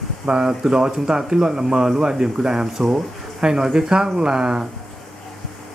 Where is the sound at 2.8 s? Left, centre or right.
Centre.